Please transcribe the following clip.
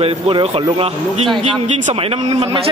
พูดเลยว่าขนลุกเนาะยิ่งสมัยนั้นมันไม่ใช่